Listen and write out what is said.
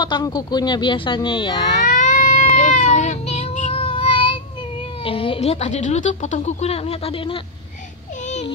Potong kukunya biasanya ya. Sayang. Lihat adik dulu tuh potong kuku nak, lihat adik nak.